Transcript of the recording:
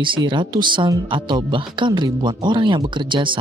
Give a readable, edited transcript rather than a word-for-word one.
Isi ratusan atau bahkan ribuan orang yang bekerja.